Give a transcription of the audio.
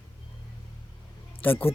Ces kuv.